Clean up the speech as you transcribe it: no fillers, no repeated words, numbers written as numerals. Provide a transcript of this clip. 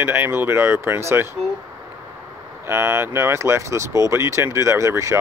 To aim a little bit open, so no, it's left of the spool, but you tend to do that with every shark.